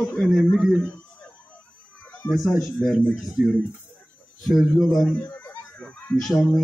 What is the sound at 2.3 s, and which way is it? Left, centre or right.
A man's voice, centre.